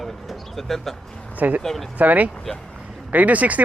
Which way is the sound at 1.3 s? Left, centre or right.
Right.